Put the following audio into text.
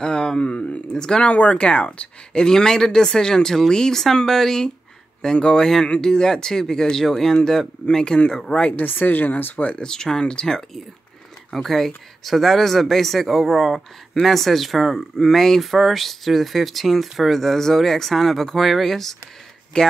It's going to work out. If you made a decision to leave somebody, then go ahead and do that too, because you'll end up making the right decision is what it's trying to tell you. Okay, so that is a basic overall message for May 1st through the 15th for the zodiac sign of Aquarius.